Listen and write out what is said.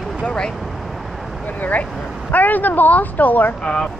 Go right. You want to go right? Where's the ball store?